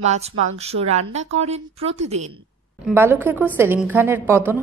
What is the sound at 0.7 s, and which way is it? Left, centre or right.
A woman's voice, right.